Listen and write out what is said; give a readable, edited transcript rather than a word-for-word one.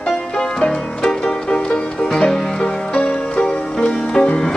(no speech)